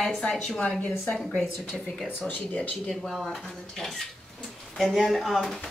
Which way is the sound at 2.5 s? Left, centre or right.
Left.